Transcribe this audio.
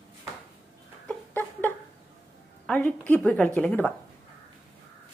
അഴുക്കി പോയി കളിക്കില്ല, ഇങ്ങോട്ട് വാ.